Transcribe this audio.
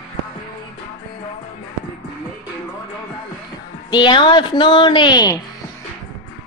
Die Aufnahme.